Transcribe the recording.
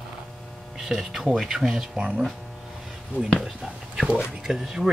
It says toy transformer. We know it's not a toy because it's real.